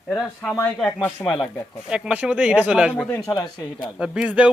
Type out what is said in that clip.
এরা সাময়িক 1 মাস সময় লাগবে এক কথা। এক মাসের মধ্যে হিটে চলে আসবে। মধ্যে ইনশাআল্লাহ সে হিটে আসবে। বীজ দেওয়া।